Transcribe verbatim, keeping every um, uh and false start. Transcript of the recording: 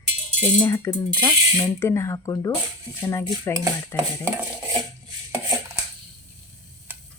ಎಣ್ಣೆ ಹಾಕಿದ ನಂತರ ಮೆಂತೆನ ಹಾಕ್ಕೊಂಡು ಚೆನ್ನಾಗಿ ಫ್ರೈ ಮಾಡ್ತಾ ಇದ್ದಾರೆ.